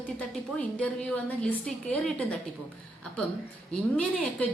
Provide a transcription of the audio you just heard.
തട്ടിപ്പോവും, interview വന്ന് ലിസ്റ്റിൽ കയറിയിട്ടും തട്ടിപ്പോവും. അപ്പം ഇങ്ങനെയൊക്കെ.